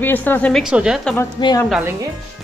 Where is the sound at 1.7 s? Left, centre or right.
Centre.